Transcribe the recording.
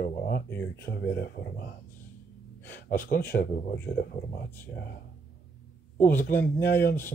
I ojcowie reformacji. A skąd się wywodzi reformacja? Uwzględniając